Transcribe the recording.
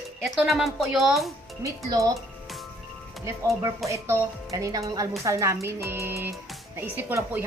Ito naman po yung meatloaf. Leftover po ito. Kaninang almusal namin eh. Naisip ko lang po.